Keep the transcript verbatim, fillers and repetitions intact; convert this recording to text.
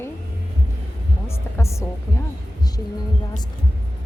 Ось така сукня щільної в'язки.